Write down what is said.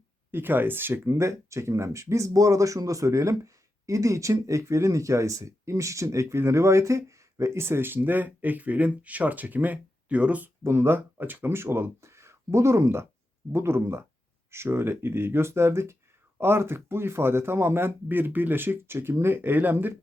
Hikayesi şeklinde çekimlenmiş. Biz bu arada şunu da söyleyelim. İdi için ekvelin hikayesi, imiş için ekvelin rivayeti ve ise için de ekvelin şart çekimi diyoruz. Bunu da açıklamış olalım. Bu durumda şöyle idi'yi gösterdik. Artık bu ifade tamamen bir birleşik çekimli eylemdir.